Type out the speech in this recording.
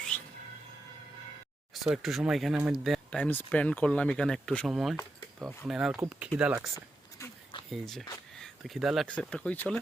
So একটু সময় এখানে আমি টাইম স্পেন্ড করলাম এখানে একটু সময়। তো এখন এনার খুব খিদা লাগছে, এই যে তো খিদা লাগছে, তো কই চলে।